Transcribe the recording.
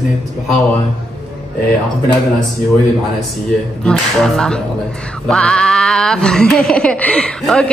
Waxaa waaye aan qof baniaadan aan siiye, hooyadii macnaa siiye. Masha Allah. Wow. Okay.